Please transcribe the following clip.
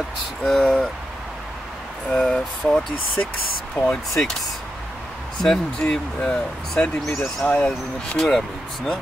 46.6, 70 centimeters higher than the pyramids, no?